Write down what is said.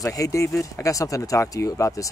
Was like, hey David, I got something to talk to you about this.